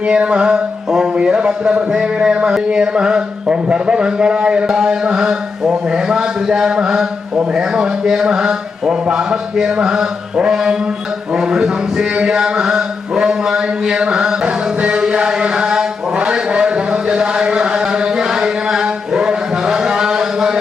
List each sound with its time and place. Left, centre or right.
0.0 s mantra: centre
0.9 s a man's voice: centre
14.4 s music: right